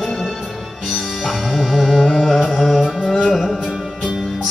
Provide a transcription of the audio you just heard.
ああ。